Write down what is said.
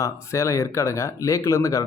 சேலம் ஏற்காடுங்க. லேக்கிலேருந்து கரெக்டாக.